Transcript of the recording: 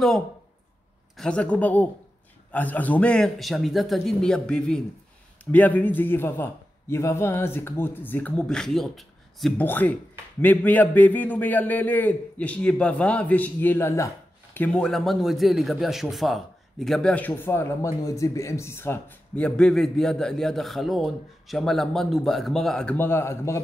לא, חזק וברוך. אז הוא אומר שהמידת הדין מייבבין. מייבבין זה יבבה. יבבה זה כמו בכיות, זה בוכה. מייבבין ומייללין. יש יבבה ויש יללה. כמו למדנו את זה לגבי השופר. לגבי השופר למדנו את זה באם סיסרא. מייבבת ליד החלון, שם למדנו בגמרא, הגמרא.